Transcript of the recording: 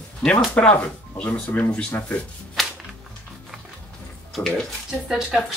Nie ma sprawy. Możemy sobie mówić na ty. Co to jest? Ciasteczka w